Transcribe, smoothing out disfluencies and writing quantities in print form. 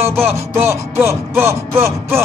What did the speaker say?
B B B B B B.